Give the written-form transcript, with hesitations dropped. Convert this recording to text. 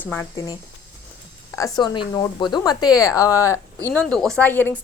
ಮಾಡ್ತೀನಿ. ಸೊ ನೀವು ನೋಡ್ಬೋದು. ಮತ್ತು ಇನ್ನೊಂದು ಹೊಸ ಇಯರಿಂಗ್ಸ್.